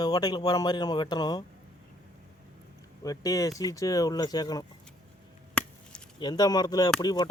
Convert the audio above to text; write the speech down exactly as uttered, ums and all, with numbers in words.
ஓட்டைக்குள்ள போகிற மாதிரி நம்ம வெட்டணும். வெட்டி சீச்சு உள்ளே சேர்க்கணும். எந்த மரத்தில் பிடி போட்டால்.